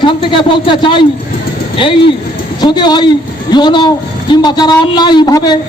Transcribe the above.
এখান থেকে বলতে চাই, এই যদি ওই ইউনো কিংবা যারা অন্যায়ভাবে।